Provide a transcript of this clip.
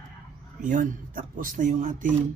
Yun, tapos na yung ating